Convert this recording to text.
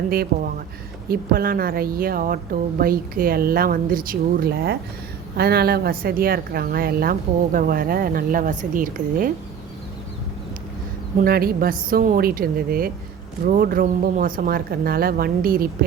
நடந்தே போவாங்க. இப்போல்லாம் நிறைய ஆட்டோ, பைக்கு எல்லாம் வந்துருச்சு ஊரில். அதனால் வசதியாக இருக்கிறாங்க. எல்லாம் போக வர நல்ல வசதி இருக்குது. முன்னாடி பஸ்ஸும் ஓடிட்டு இருந்தது. ரோடு ரொம்ப மோசமாக இருக்கிறதுனால வண்டி ரிப்பேர்.